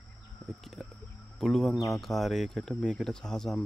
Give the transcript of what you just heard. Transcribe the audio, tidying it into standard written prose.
පුළුවන් ආකාරයකට මේකට සහසම්බන්ධ.